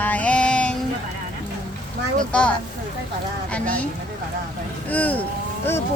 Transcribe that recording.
าแห้ง แล้วก็ อันนี้ อื้อปู